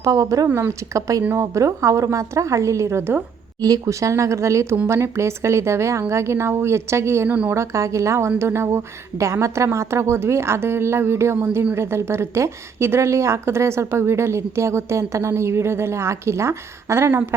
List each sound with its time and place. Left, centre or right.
0.0 s a woman's voice: right
7.3 s a woman's voice: centre
7.5 s a woman's voice: right